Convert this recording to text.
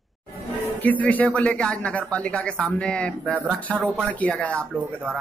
किस विषय को लेकर आज नगर पालिका के सामने वृक्षारोपण किया गया आप लोगों के द्वारा?